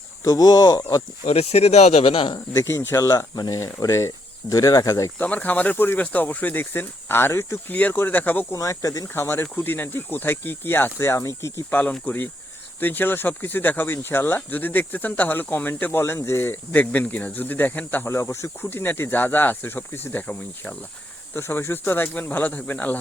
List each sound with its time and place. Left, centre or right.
0.3 s speech: left
2.5 s speech: left
5.1 s speech: centre
7.7 s speech: left
8.5 s speech: left
11.7 s speech: left
15.9 s speech: left
18.1 s speech: left
21.3 s speech: left